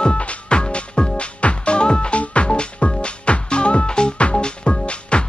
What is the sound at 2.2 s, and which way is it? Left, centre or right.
Music, left.